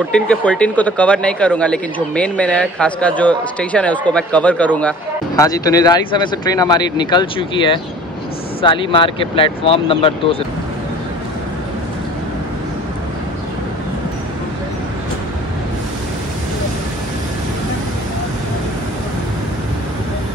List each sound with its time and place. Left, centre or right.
0.1 s speech: centre